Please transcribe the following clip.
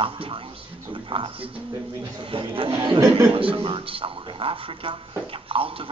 Sometimes in the past. 10 minutes of the video. Then humans emerged somewhere in Africa, came out of